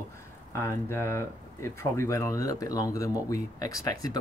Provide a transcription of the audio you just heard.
And it probably went on a little bit longer than what we expected, but